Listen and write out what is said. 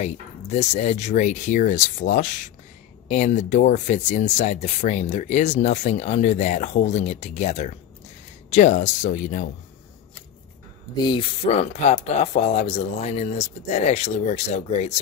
This edge right here is flush, and the door fits inside the frame. There is nothing under that holding it together, just so you know. The front popped off while I was aligning this, but that actually works out great. So